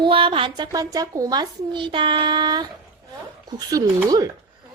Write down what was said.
우와, 반짝반짝 고맙습니다. 국수를.